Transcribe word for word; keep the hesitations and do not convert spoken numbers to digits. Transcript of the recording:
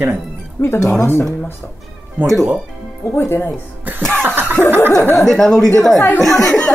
てないの？見た、見ました、見ました。けど覚えてないです。なんで名乗り出たんや。最後まで見た。